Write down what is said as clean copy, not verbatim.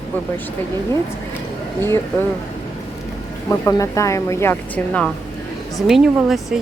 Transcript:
Вибачте, яєць. І ми пам'ятаємо, як ціна змінювалася.